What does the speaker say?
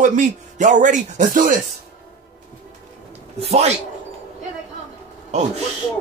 With me? Y'all ready? Let's do this! Let's fight! Here they come. Oh,